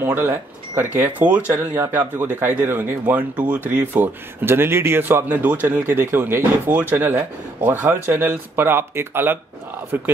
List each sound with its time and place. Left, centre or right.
0.0 s speech: right
3.8 s speech: right